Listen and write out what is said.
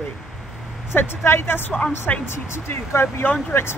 So today, that's what I'm saying to you to do. Go beyond your expectations.